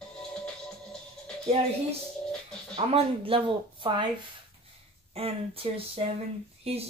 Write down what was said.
Yeah, I'm on level 5 and tier 7. He's